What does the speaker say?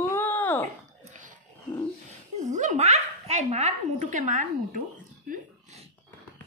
মার, এই মার, মুটুকে মার, মুটু।